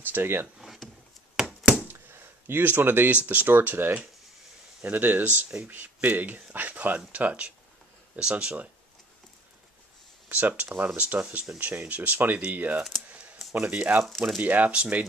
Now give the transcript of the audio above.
Let's dig in. Used one of these at the store today, and it is a big iPod Touch, essentially. Except a lot of the stuff has been changed. It was funny, the one of the apps made